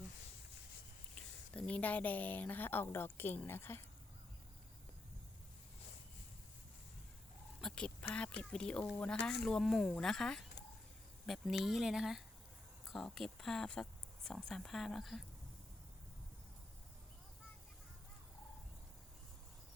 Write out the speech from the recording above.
ตัวนี้ได้แดงนะคะ ออกดอกเก่งนะคะ มาเก็บภาพเก็บวิดีโอนะคะ รวมหมู่นะคะ แบบนี้เลยนะคะ ขอเก็บภาพสัก 2-3 ภาพนะคะ